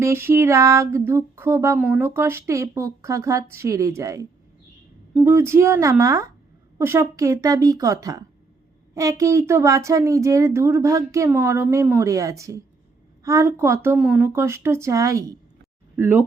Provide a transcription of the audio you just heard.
বেশি রাগ, দুঃখ বা মনোকষ্টে পক্ষাঘাত সেরে যায়। বুঝিও না মা, ওসব কেতাবি কথা। একেই তো বাছা নিজের দুর্ভাগ্যে মরমে মরে আছে, আর কত মনোকষ্ট চাই।